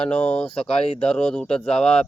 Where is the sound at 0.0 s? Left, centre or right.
Centre.